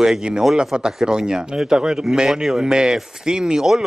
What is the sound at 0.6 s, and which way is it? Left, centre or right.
A man's voice, centre.